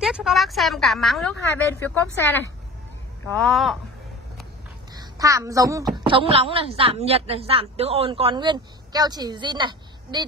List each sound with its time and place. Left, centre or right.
0.0 s a woman's voice: centre
3.3 s a woman's voice: centre
4.9 s a woman's voice: centre